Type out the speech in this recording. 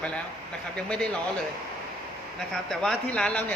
ไปแล้วนะครับ ยังไม่ได้ล้อเลย นะครับ แต่ว่าที่ร้านเราเนี่ย